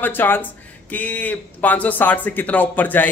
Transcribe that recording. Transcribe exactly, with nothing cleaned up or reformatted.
Chance कि पाँच सौ साठ से कितना ऊपर जाए।